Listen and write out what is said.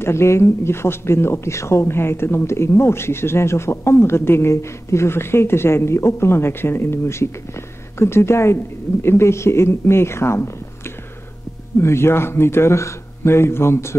Alleen je vastbinden op die schoonheid en om de emoties. Er zijn zoveel andere dingen die we vergeten zijn, die ook belangrijk zijn in de muziek. Kunt u daar een beetje in meegaan? Ja, niet erg. Nee, want...